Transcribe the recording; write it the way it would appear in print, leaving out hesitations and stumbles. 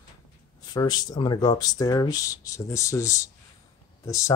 First, I'm going to go upstairs. So this is the